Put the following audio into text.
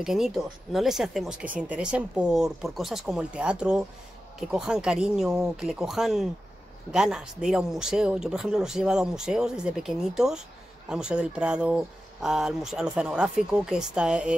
Pequeñitos no les hacemos que se interesen por cosas como el teatro, que cojan cariño, que le cojan ganas de ir a un museo. Yo, por ejemplo, los he llevado a museos desde pequeñitos, al Museo del Prado, al Oceanográfico, que está